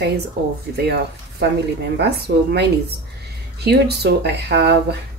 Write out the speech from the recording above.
Size of their family members. So mine is huge, so I have